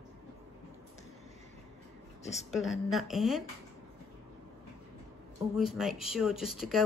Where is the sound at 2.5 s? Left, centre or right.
Centre.